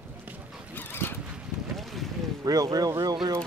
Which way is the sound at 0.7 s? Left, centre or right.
Left.